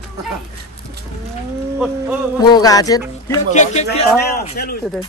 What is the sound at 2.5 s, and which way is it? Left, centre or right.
Speech, centre.